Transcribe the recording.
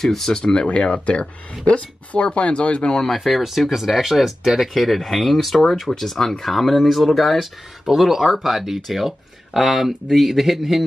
System that we have up there. This floor plan's always been one of my favorites too because it actually has dedicated hanging storage, which is uncommon in these little guys. But little RPOD detail, the hidden hinge